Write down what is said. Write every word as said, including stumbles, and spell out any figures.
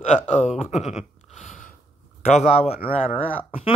Uh-oh. Because I wouldn't rat her out.